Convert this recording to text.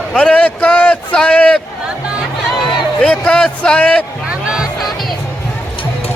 अरे एकच साहेब, एकच साहेब.